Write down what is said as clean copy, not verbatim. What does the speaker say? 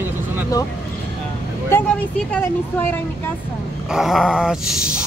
No. Tengo visita de mi suegra en mi casa. Ah,